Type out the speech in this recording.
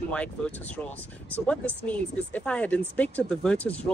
White voters' rolls. So what this means is if I had inspected the voters'